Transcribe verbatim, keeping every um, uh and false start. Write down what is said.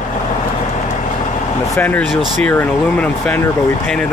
And the fenders you'll see are an aluminum fender, but we painted